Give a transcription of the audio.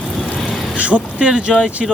সত্যের জয় চির।